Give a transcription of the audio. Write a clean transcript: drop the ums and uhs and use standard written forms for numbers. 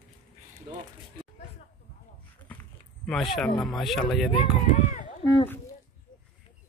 माशाल्लाह माशाल्लाह, ये देखो।